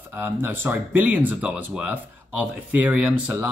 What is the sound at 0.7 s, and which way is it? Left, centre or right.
Speech, right.